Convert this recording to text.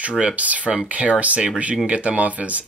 Strips from KRSabers. You can get them off his